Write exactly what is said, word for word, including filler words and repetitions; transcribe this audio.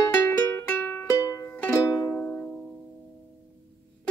(no speech)